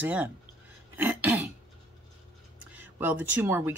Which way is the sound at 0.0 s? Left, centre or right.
Centre.